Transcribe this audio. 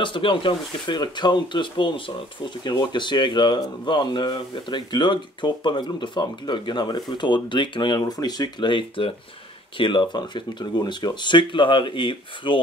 Nästa program kanske vi ska fira counterresponsarna. Två stycken raka segrar. Vann, vet du det, glöggkoppar. Men jag glömde fram glöggen här. Men det får vi ta och dricka någon gång. Då får ni cykla hit, killar. Fan, jag vet inte hur det går ni ska cykla här ifrån.